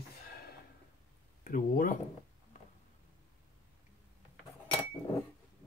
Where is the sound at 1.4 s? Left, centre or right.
Left.